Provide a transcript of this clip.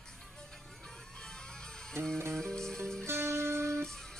(no speech)